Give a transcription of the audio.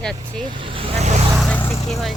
যাচ্ছি। কি হয়।